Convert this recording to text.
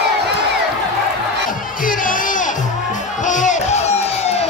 นี่นะ เข้า